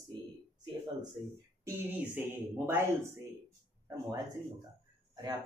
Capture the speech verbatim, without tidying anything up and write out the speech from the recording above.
से, C F L से, TV से, मोबाइल से। मोबाइल से नहीं होता, अरे आप।